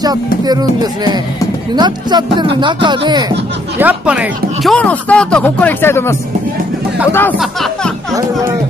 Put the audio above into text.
ちゃってるんですね。なっちゃってる中で、やっぱね、今日のスタートはここからいきたいと思います。おざっす。